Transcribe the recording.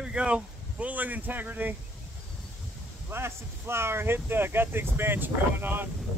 Here we go, bullet integrity. Blasted the flower, got the expansion going on.